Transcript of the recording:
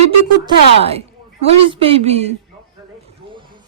Baby কোথায়? Where is baby?